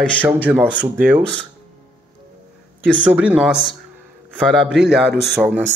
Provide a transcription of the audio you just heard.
Paixão de nosso Deus, que sobre nós fará brilhar o sol nascente.